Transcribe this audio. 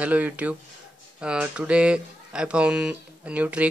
Hello YouTube, today I found a new trick.